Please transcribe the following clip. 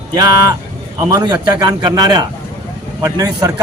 त्या अमानुष हत्याकांड करणाऱ्या फडणवीस सरकार.